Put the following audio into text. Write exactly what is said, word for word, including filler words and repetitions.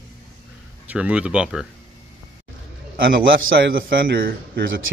To remove the bumper. On the left side of the fender, there's a